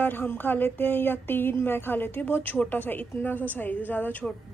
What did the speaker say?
हम खा लेते हैं या 3 मैं खा लेती हूँ। बहुत छोटा सा, इतना सा साइज, ज़्यादा छोटा।